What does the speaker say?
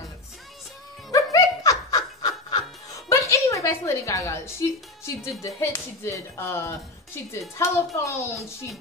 But anyway, back to Lady Gaga. She did the hit. She did Telephone. She